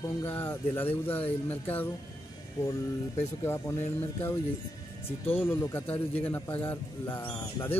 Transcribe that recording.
Ponga de la deuda del mercado por el peso que va a poner el mercado, y si todos los locatarios llegan a pagar la deuda.